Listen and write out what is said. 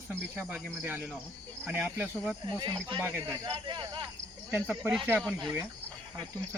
मोसंबीच्या बागेमध्ये आलेलो आहोत आणि आपल्यासोबत मोसंबीचे बागायतदार आहेत. त्यांचा परिचय आपण घेऊया. तुमचं